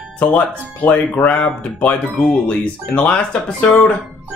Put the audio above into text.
to Let's Play Grabbed by the Ghoulies. In the last episode,